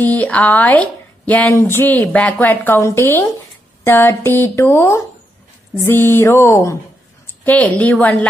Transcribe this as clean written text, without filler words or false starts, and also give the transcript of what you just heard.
I N G. Backward counting 32 0. Okay, leave one.